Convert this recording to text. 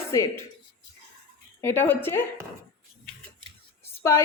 Set. এটা হচ্ছে spy.